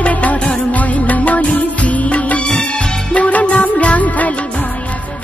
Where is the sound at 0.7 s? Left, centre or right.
Left.